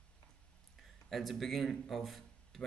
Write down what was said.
At the beginning of